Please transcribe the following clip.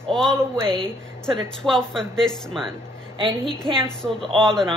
All the way to the 12th of this month. And he canceled all of them.